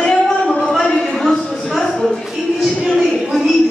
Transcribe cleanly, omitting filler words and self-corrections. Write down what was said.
Благодаря вам мы попали в югорскую сказку и впечатлены, увидев.